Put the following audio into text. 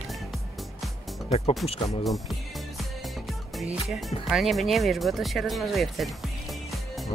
Jak papuszka ma ząbki. Widzicie? Ale nie wiesz, bo to się rozmazuje wtedy.